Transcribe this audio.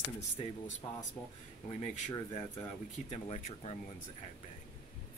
As stable as possible, and we make sure that we keep them electric gremlins at bay.